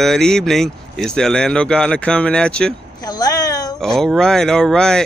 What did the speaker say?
Good evening. It's the Earlando Gardner coming at you. Hello. All right, all right.